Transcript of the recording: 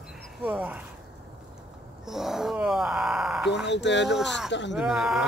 Go and hold there a little stand a minute.